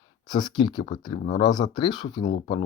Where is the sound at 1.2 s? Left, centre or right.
Left.